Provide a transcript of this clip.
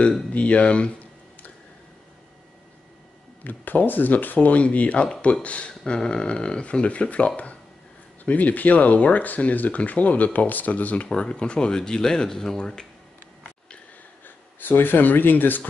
The pulse is not following the output from the flip-flop. So maybe the PLL works and it's the control of the pulse that doesn't work, the control of the delay that doesn't work. So if I'm reading this